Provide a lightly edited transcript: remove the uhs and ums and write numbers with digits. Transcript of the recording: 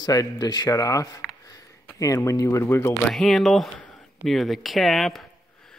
Decided to shut off, and when you would wiggle the handle near the cap,